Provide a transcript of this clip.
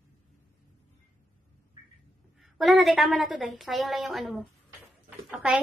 Wala na, day. Tama na to, day. Sayang lang yung ano mo. Okay?